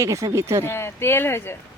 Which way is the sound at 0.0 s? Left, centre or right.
Right.